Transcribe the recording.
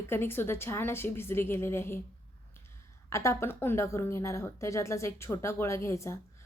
कणिकसुद्धा छान अशी भिजली गेलेली आहे. आता आपण उंडा करून घेणार आहोत. त्याच्यातलाच एक छोटा गोळा घ्यायचा.